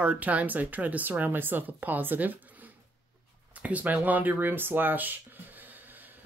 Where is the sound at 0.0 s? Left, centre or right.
Right.